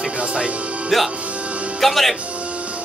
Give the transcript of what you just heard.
てください。では頑張れ。